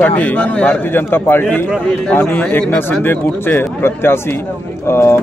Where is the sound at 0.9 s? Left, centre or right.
Left.